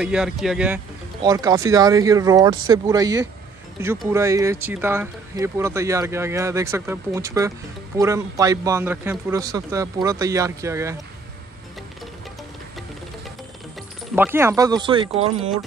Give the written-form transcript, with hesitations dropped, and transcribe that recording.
तैयार किया गया है और काफ़ी ज़्यादा ही रॉड से पूरा ये जो पूरा ये चीता ये पूरा तैयार किया गया है। देख सकते हैं पूंछ पे पूरे पाइप बांध रखे हैं, पूरे सब पूरा तैयार किया गया है। बाकी यहाँ पर दोस्तों एक और मोर।